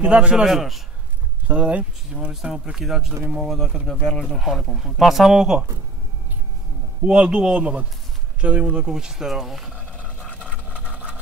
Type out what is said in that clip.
Prekidač se radi. Šta da radim? Znači ti moraš samo prekidač da bi mogao da kad ga verlaš da upali pumpu. Pa samo ovo. U, ali duva odmah, bate. Če da imamo da koliko će steravamo.